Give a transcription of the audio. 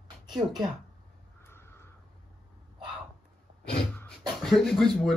क्यों, क्या? मैंने कुछ बोला।